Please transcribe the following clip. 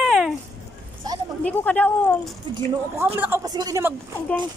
Saan naman? Hindi ko kadaog. Ginoo ko, hamon ako kasi ini mag Okay.